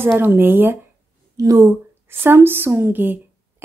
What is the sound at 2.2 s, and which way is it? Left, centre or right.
Speech, right.